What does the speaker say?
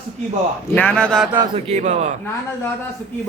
సుఖీ భవ. జ్ఞానదాత సుఖీ భవ. జ్ఞానదాత సుఖీ.